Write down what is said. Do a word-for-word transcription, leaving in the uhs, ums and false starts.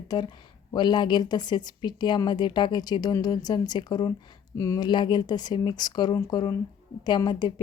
तर व लागेल तसेच पीठ यामध्ये टाकायचे, दोन दोन चमचे करून लागेल तसे मिक्स करून करून त्यामध्ये.